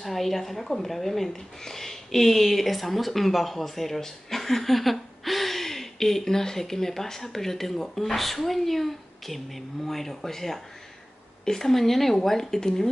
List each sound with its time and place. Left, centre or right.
0.0 s a woman's voice: centre